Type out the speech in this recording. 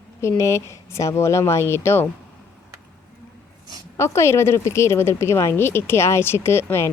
പിന്നെ സവോള വാങ്ങിട്ടോ. ഒക്കെ 20 റുപ്യക്ക് 20 റുപ്യക്ക് വാങ്ങി. എനിക്ക് ആഴ്ചക്ക് വേണ്ട.